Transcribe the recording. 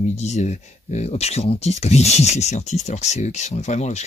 Ils disent obscurantistes, comme ils disent les scientistes, alors que c'est eux qui sont vraiment.